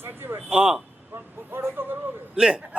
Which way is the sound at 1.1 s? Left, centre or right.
Right.